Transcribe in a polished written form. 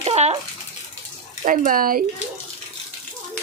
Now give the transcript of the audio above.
Bye bye.